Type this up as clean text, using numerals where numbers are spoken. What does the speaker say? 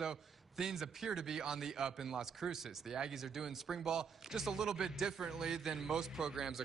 Though things appear to be on the up in Las Cruces. The Aggies are doing spring ball just a little bit differently than most programs.